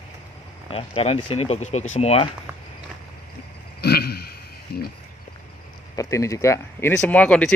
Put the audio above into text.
Ya, karena di sini bagus-bagus semua. Seperti ini juga. Ini semua kondisi.